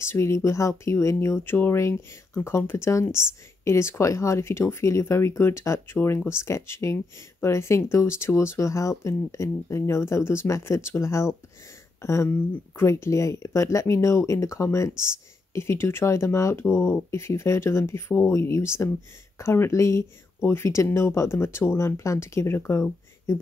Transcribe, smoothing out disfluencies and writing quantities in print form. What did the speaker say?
This really will help you in your drawing and confidence. It is quite hard if you don't feel you're very good at drawing or sketching, but I think those tools will help, and those methods will help greatly. But let me know in the comments if you do try them out, or if you've heard of them before, or you use them currently, or if you didn't know about them at all and plan to give it a go.